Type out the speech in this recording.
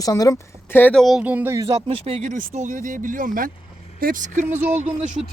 Sanırım. T'de olduğunda 160 beygir üstü oluyor diye biliyorum ben. Hepsi kırmızı olduğunda şu